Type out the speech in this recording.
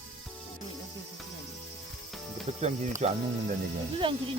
그러니까 백두산 기름이 안 녹는다는 얘기야. 백두산 기름.